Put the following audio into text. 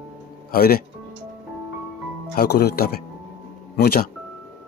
おいで。早くこれ食べ。むーちゃん。